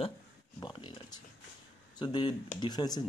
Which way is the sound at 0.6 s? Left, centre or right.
Centre.